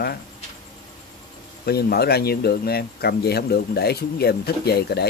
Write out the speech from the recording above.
Đó. Coi như mở ra nhiêu cũng được nè em, cầm về không được mình để xuống về mình thích về để.